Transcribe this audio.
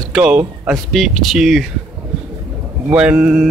Go and speak to you when.